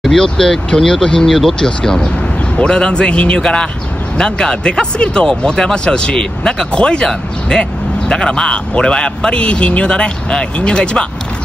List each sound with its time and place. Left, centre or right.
0.0 s speech: centre
1.8 s speech: centre